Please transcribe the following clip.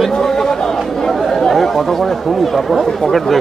কত করে শুনি, তারপর তো পকেট।